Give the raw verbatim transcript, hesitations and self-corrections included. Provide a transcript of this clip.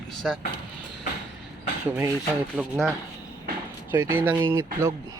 Isa. So may isang itlog na. So ito yung nangingitlog.